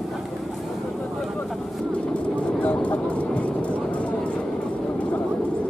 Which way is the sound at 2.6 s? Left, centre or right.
Left.